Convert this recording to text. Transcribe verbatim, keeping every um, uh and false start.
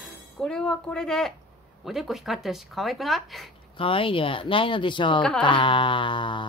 これはこれでおでこ光ってるし可愛くない？可愛いではないのでしょうか。